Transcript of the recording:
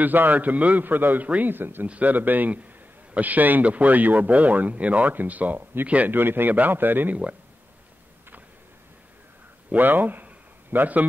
Desire to move for those reasons instead of being ashamed of where you were born in Arkansas. You can't do anything about that anyway. Well, that's a